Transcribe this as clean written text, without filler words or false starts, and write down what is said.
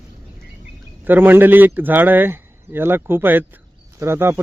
तर मंडळी, एक झाड आहे, याला खूप आहेत. तर आता आपण.